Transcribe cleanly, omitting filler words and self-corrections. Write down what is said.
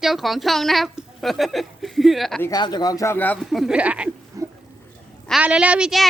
เจ้าของช่องนะครับ สวัสดีครับเจ้าของช่องครับ เร็วๆพี่แจ้